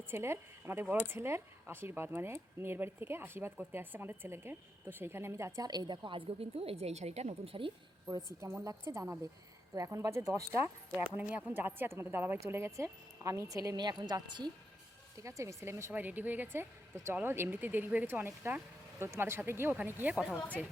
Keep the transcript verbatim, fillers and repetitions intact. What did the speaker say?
ছেলের, আমাদের বড় ছেলের আশীর্বাদ, মানে মেয়ের বাড়ির থেকে আশীর্বাদ করতে আসছে আমাদের ছেলেকে। তো সেইখানে আমি যাচ্ছি। আর এই দেখো, আজকেও কিন্তু এই যে এই শাড়িটা নতুন শাড়ি পরেছি, কেমন লাগছে জানাবে। তো এখন বাজে দশটা, তো এখন আমি এখন যাচ্ছি। আর তোমাদের দাদাভাই চলে গেছে, আমি ছেলে মেয়ে এখন যাচ্ছি, ঠিক আছে? আমি ছেলে মেয়ে সবাই রেডি হয়ে গেছে। তো চলো, এমনিতেই দেরি হয়ে গেছে অনেকটা, তো তোমাদের সাথে গিয়ে ওখানে গিয়ে কথা হচ্ছে।